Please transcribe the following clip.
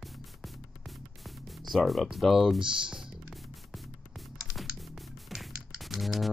Sorry about the dogs. Now